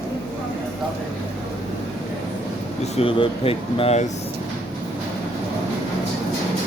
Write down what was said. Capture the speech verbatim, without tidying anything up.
Bir sürü böyle pekmez.